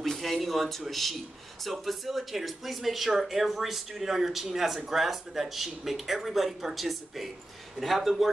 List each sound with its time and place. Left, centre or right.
0.0 s speech: centre